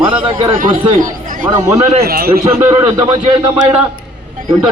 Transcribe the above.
మన దగ్గరకు వస్తే మనం మొన్ననే హెచ్ఎండి రోడ్ ఎంత మంచిగా అయిందమ్మా, ఈడ ఎంత.